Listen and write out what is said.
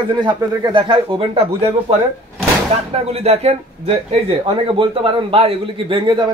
জিনিস আপনাদেরকে দেখাই, ওভেনটা বুঝাইবো পরে। কাটনাগুলি দেখেন যে এই যে অনেকে বলতে পারেন ভাই এগুলি কি ভেঙে যাবে?